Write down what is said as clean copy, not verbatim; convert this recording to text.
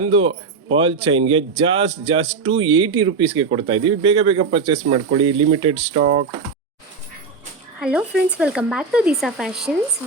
ಒಂದು pearl ಚೈನ್ಗೆ just 280 ರುಪೀಸ್ಗೆ ಕೊಡ್ತಾ ಇದ್ದೀವಿ. ಬೇಗ ಬೇಗ ಪರ್ಚೇಸ್ ಮಾಡ್ಕೊಳ್ಳಿ, limited stock. Hello friends, welcome back to Disa Fashions.